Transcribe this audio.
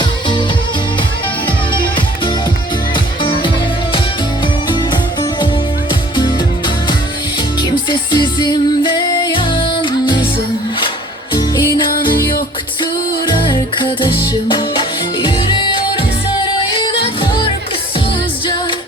Kimsesizim ve yalnızım, İnan yoktur arkadaşım. Yürüyorum sarayına korkusuzca.